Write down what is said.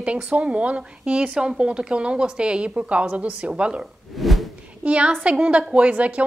Tem som mono e isso é um ponto que eu não gostei aí por causa do seu valor. E a segunda coisa que eu